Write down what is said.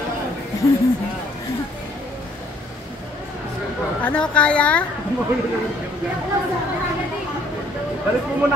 Ano, kaya? Balik mo muna.